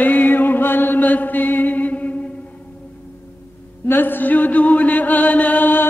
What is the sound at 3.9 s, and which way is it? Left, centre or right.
Chant, left.